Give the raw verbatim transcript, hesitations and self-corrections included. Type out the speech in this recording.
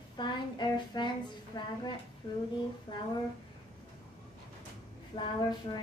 Find our friends fragrant, fruity flower, flower.